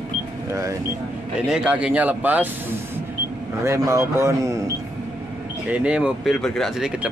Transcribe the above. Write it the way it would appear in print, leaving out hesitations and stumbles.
Ya, ini kakinya lepas, rem maupun ini mobil bergerak sendiri.